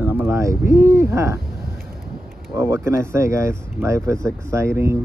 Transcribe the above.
And I'm alive. Yeehaw. Well, what can I say, guys? Life is exciting.